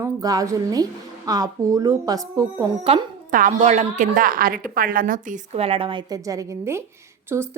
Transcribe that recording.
గాజుల్ని, పూలు, పసుపు, కుంకం, తాంబూలం కింద అరటి పళ్ళను తీసుకువెళ్ళడం అయితే జరిగింది. చూస్తూ.